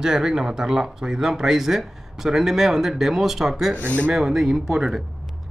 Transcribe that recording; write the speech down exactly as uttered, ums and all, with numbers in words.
அஞ்சாயிரம் ரூபாய்க்கு நம்ம தரலாம். ஸோ இதுதான் ப்ரைஸு. ஸோ ரெண்டுமே வந்து டெமோ ஸ்டாக்கு, ரெண்டுமே வந்து இம்போர்ட்டடு.